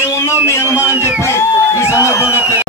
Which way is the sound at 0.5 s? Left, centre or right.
Left.